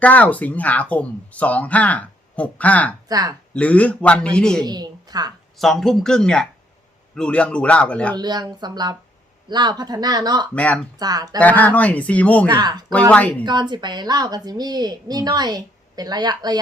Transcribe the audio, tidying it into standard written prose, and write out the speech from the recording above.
9 สิงหาคม 2565 จ้ะ หรือวันนี้นี่เอง ค่ะ 2 ทุ่มครึ่งเนี่ย รู้เรื่องรู้เล่าวกันแล้ว รู้เรื่องสำหรับลาวพัฒนาเนาะ แมน จ้ะ แต่ฮานอยนี่ 4 โมงนี่ จ้ะ ไวๆ นี่ ก่อนสิไปลาวก็สิมีน้อยเป็นระยะระยะ